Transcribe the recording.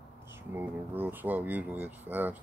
It's moving real slow. Usually it's fast.